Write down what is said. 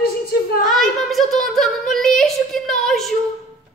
A gente vai? Ai, mames, eu tô andando no lixo, que nojo.